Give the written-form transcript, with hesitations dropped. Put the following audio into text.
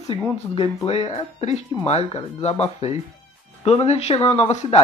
Segundos do gameplay é triste demais, cara. Desabafei. Pelo menos a gente chegou na nova cidade.